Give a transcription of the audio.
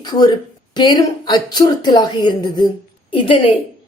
ஒரு பெரும் அச்சுறுத்தலாக இருந்தது. இதனை